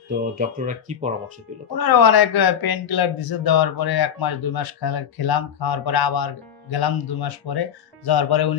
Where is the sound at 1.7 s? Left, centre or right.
Left.